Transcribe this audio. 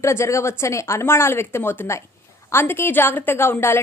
జరగవచ్చనే అనుమానాలు వ్యక్తమవుతున్నాయి. అందుకే జాగ్రత్తగా ఉండాలని.